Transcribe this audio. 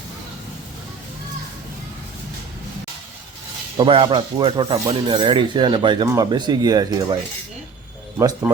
તો ભાઈ, આપણા તુવેર ઠોઠા બનીને રેડી છે અને ભાઈ જમવા બેસી ગયા છીએ ભાઈ, મસ્ત.